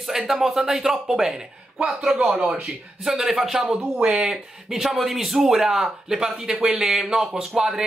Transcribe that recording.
Siamo andati troppo bene. 4 gol oggi, di solito ne facciamo 2, vinciamo di misura le partite quelle, no, con squadre.